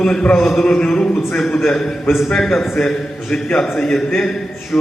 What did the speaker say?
Правила дорожнього руху — це буде безпека, це життя, це є те, що